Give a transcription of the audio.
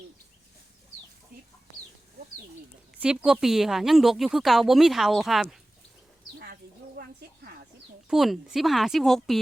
10 กว่าปีค่ะ ยังดกอยู่คือเก่าบ่มีเฒ่าค่ะ น่าจะอยู่วาง15 16 พุ่น15 16 ปี